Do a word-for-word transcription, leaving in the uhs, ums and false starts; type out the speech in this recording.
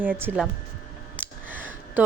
নিয়েছিলাম। তো।